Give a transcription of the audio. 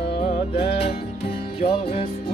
Yolg'iz.